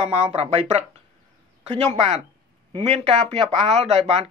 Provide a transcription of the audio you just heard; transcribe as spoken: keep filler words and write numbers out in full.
ម៉ោងប្រាំបីព្រឹកខ្ញុំបាទមានការភ្ញាក់ផ្អើលដោយបាន។